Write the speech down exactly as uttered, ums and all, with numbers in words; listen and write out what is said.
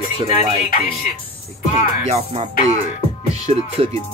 To the liking. It can't be off my bed. You shoulda took it.